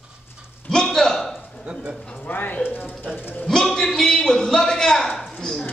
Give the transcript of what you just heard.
Looked up. Looked at me with loving eyes.